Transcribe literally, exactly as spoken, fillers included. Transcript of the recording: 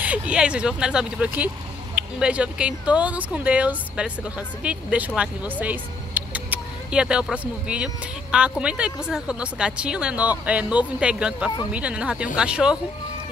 E é isso, gente. Vou finalizar o vídeo por aqui. Um beijão, fiquem todos com Deus. Espero que vocês gostaram desse vídeo. Deixa o like de vocês. E até o próximo vídeo. Ah, comenta aí o que vocês acham do nosso gatinho, né? No, é, novo integrante pra família, né? Nós já tem um cachorro.